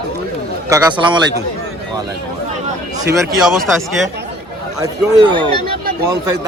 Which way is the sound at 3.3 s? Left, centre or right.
Centre.